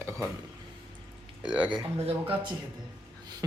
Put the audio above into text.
এখন আগে আমরা যাবো কাচ্চি খেতে।